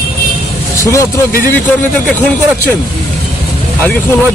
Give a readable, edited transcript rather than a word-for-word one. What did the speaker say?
শুধুমাত্র বিজেপি কর্মীদেরকে খুন করাচ্ছেন। আজকে খুন হয়।